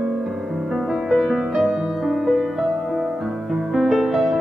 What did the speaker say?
(no speech)